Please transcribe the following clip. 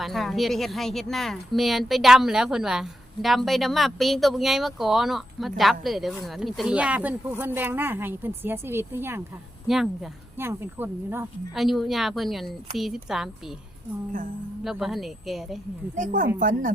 ค่ะ เฮ็ด ไปเฮ็ดไร่เฮ็ดนา แม่นไปดำแล้วเพิ่นว่าดำไปดำมาปิงตัวบักใหญ่มาก่อเนาะมาจับเลยเด้อเพิ่นว่ามีแต่เลือด ที่ย่าเพิ่นผู้เพิ่นแบ่งหน้าให้เพิ่นเสียชีวิตหรือยังค่ะ ยังจ้ะ ยังเป็นคนอยู่เนาะ อายุย่าเพิ่นกัน43 ปี อ๋อ ค่ะ เราบ่ทันได้แก่เด้ ในความฝันน่ะ